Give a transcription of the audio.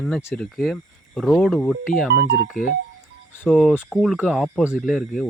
NH இருக்குது, road ஒட்டி அமைஞ்சிருக்கு. ஸோ ஸ்கூலுக்கு ஆப்போசிட்லேயே இருக்குது.